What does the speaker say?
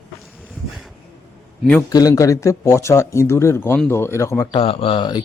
নিয়োগ কেলেঙ্কারিতে পচা ইঁদুরের গন্ধ, এরকম একটা।